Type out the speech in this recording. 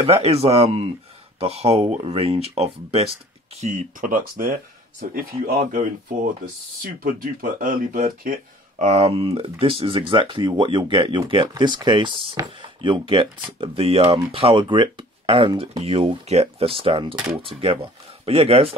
That is the whole range of Bestkey products there. So if you are going for the super duper early bird kit, this is exactly what you'll get. You'll get this case, you'll get the power grip, and you'll get the stand all together. But yeah, guys,